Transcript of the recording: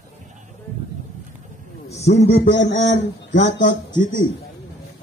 Cindy BMR Gatot GT.